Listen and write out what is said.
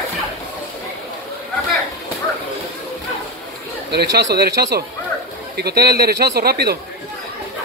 Derechazo, derechazo. Picotea el derechazo, rápido.